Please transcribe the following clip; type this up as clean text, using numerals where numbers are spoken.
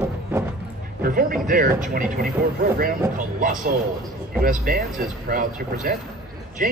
Performing their 2024 program, Colossal, U.S. Bands is proud to present.